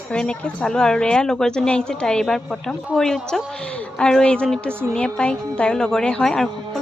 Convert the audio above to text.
আৰু এনেকৈ চালোঁ। আৰু এয়া লগৰজনী আহিছে, তাইৰ এইবাৰ প্ৰথম সুঁৱৰি উৎসৱ। আৰু এইজনীতো চিনিয়ে পায়, তাইও লগৰে হয়। আৰু সকলো।